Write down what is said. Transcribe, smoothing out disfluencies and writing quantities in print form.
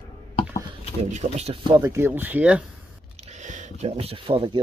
Yeah, we've just got Mr. Fothergill's here. So Mr. Fothergill.